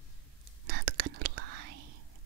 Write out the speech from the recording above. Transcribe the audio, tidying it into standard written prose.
Not gonna lie.